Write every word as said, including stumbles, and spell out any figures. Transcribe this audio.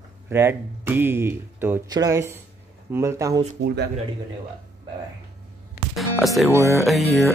Ready. तो चलो guys, मिलता हूँ school bag ready करने के बाद। Bye bye. As they were a year.